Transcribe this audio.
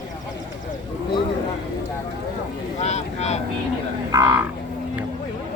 ครับ